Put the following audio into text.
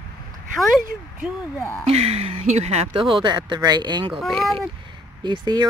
How did you do that? You have to hold it at the right angle, baby. You see your